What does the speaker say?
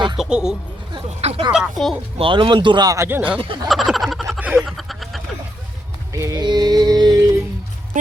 Ito ko, oh. Ito ko. Baka naman dura ka dyan, ha? Eh.